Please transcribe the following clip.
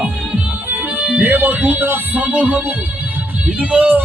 దేవదూతల సమూహము ఇదిగో.